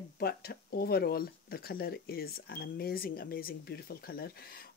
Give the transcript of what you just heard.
But overall the color is an amazing, amazing, beautiful color.